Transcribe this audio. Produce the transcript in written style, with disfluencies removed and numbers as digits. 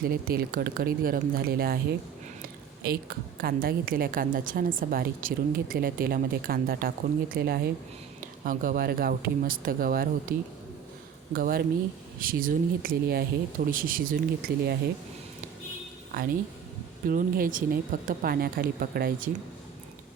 तेल कडकडीत गरम झालेलं आहे. एक कांदा घेतलेला आहे. कांदा छान असा बारीक चिरून घेतलेला आहे. तेलामध्ये कांदा टाकून घेतलेला आहे. गवार गावठी मस्त गवार होती. गवार मी शिजवून घेतलेली आहे, थोडीशी शिजवून घेतलेली आहे आणि पिळून घ्यायची नाही, फक्त पाण्याखाली पकडायची.